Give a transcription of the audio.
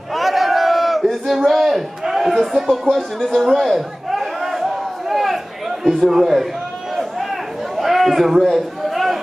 I don't know. Is it red? It's a simple question. Is it red? Is it red? Is it red?